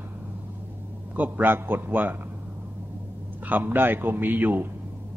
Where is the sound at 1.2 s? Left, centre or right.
Right.